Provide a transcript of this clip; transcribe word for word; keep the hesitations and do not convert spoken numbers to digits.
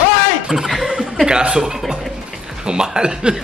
Kaso, ang mahal.